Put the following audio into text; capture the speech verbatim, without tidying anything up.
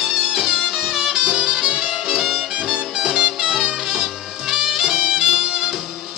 (no speech)